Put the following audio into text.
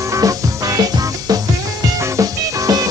(no speech)